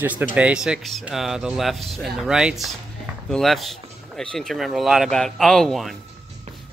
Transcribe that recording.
Just the basics, the lefts and the rights. The lefts, I seem to remember a lot about 01.